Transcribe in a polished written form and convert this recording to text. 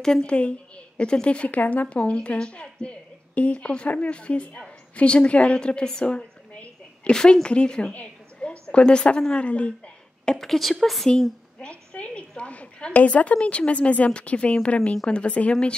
Tentei. Eu tentei ficar na ponta e, conforme eu fiz, fingindo que eu era outra pessoa. E foi incrível. Quando eu estava no ar ali, é porque, tipo assim, é exatamente o mesmo exemplo que veio para mim quando você realmente